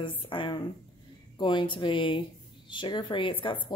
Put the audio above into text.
Is going to be sugar-free. It's got